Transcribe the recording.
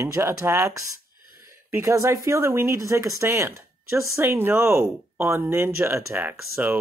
Ninja attacks, because I feel that we need to take a stand. Just say no on ninja attacks. So.